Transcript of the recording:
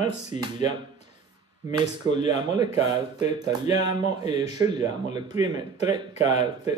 Marsiglia. Mescoliamo le carte, tagliamo e scegliamo le prime tre carte.